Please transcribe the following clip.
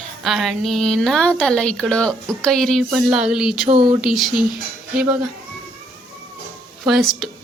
आणि ना त्याला इकडं कैरी पण लागली छोटीशी, हे बघा फर्स्ट.